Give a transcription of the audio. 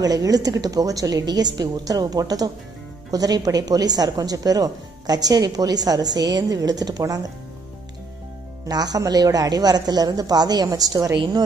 இழுத்துக்கிட்டு போக சொல்லி டிஎஸ்பி உத்தரவு போட்டதும் குதிரைப்படை போலீசார் கொஞ்சம் பேரும் கச்சேரி போலீசாரும் சேர்ந்து இழுத்துட்டு போனாங்க. நாகமலையோட அடிவாரத்திலிருந்து பாதை அமைச்சிட்டு வர இன்னொரு